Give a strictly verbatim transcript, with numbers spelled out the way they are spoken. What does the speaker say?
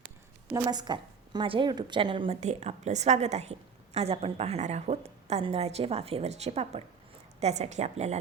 नमस्कार, माझ्या यूट्यूब चॅनलमध्ये आपलं स्वागत आहे. आज आपण पाहणार आहोत तांदळाचे वाफेवरचे पापड. त्यासाठी आपल्याला.